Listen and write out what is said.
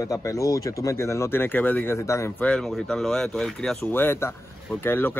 Beta peluche, tú me entiendes, él no tiene que ver de que si están enfermos, que si están lo esto, él cría su beta, porque es lo que